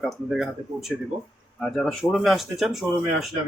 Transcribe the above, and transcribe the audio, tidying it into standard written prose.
আপনাদের হাতে পৌঁছে দিব। আর যারা শোরুমে আসতে চান, শোরুমে আসলে আমি